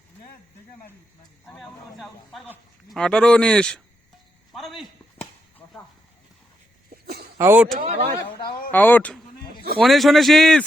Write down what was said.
18-19। Out out. 19-19।